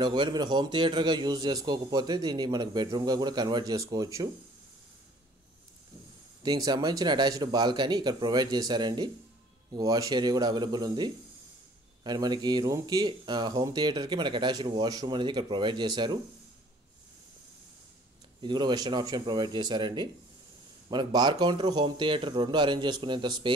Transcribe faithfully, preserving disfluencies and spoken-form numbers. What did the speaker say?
ఒకవేళ మీరు home థియేటర్గా use చేసుకోకపోతే దీన్ని మనకు బెడ్రూమ్గా కూడా కన్వర్ట్ చేసుకోవచ్చు. దీనికి సంబంధించిన అటాచ్డ్ బాల్కనీ ఇక్కడ ప్రొవైడ్ చేశారండి. వాష్ ఏరియా కూడా అవైలబుల్ ఉంది. అండ్ మనకి రూమ్కి, హోమ్ థియేటర్కి మనకి అటాచ్డ్ వాష్రూమ్ అనేది ఇక్కడ ప్రొవైడ్ చేశారు. ఇది కూడా western option provide చేశారండి. మనకు bar counter, home theatre రెండు అరేంజ్ చేసుకునేంత స్పేస్.